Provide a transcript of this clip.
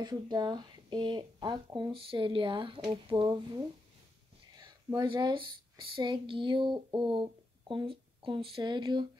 Ajudar e aconselhar o povo. Moisés seguiu o conselho.